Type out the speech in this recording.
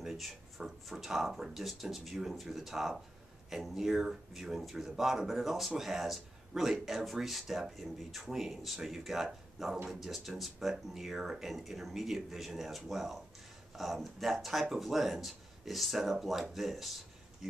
Image for top, or distance viewing through the top, and near viewing through the bottom, but it also has really every step in between. So you've got not only distance, but near and intermediate vision as well. That type of lens is set up like this. You